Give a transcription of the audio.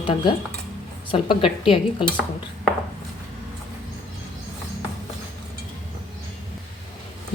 ತಗ್ಗ ಸ್ವಲ್ಪ ಗಟ್ಟಿಯಾಗಿ ಕಲಿಸ್ಕೊಳ್ರಿ.